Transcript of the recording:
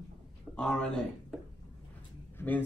RNA. Means.